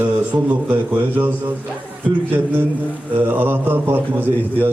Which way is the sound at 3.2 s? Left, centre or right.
Right.